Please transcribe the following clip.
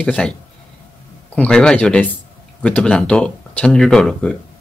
てください。今回は以上です。グッドボタンとチャンネル登録。